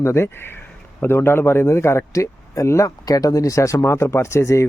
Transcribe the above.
അതുകൊണ്ടാണ് പറയുന്നത് കറക്റ്റ് എല്ലാം കേട്ടതിന് ശേഷം മാത്രം പർച്ചേസ് ചെയ്യുക.